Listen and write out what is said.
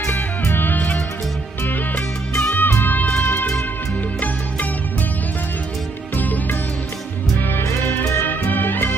(no speech)